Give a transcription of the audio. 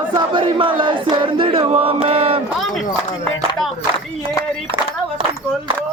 சபரிமலை சேர்ந்திடுவோமே. சாமி 18ஆம் படியேறி பரவசம் கொள்வோம்.